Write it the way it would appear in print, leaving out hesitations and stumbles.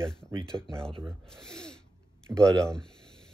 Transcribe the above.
I retook my algebra. But